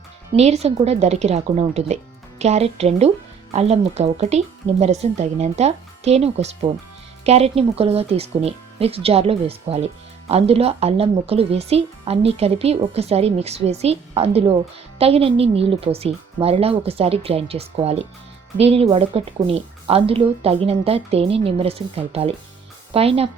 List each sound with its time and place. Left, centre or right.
0.3 s speech: right